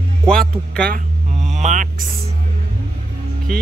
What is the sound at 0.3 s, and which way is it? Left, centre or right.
Speech, centre.